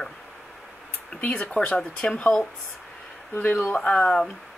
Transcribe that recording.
These, of course, are the Tim Holtz little